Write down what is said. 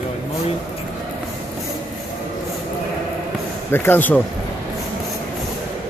El móvil. Descanso.